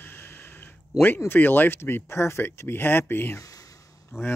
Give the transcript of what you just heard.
Waiting for your life to be perfect, to be happy, well,